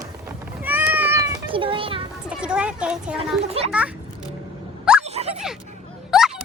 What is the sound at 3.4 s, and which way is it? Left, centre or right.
Speech, right.